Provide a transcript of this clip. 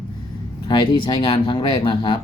ใครที่ใช้งานครั้งแรกนะครับ